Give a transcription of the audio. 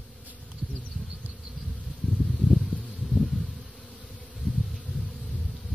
(no speech)